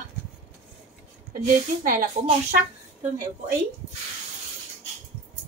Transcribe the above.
Hình như chiếc này là của Monsac, thương hiệu của Ý.